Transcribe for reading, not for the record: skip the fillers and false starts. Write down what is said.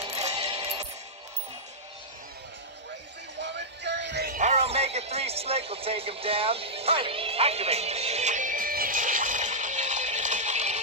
Crazy woman Janie! Our Omega-3 Slick will take him down. Private, activate.